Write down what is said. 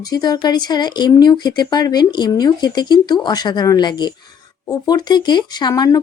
সবজি তরকারি ছাড়া এমনিও খেতে পারবেন, এমনিও খেতে কিন্তু অসাধারণ লাগে। ওপর থেকে সামান্য।